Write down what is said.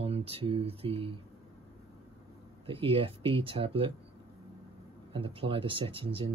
Onto the EFB tablet and apply the settings in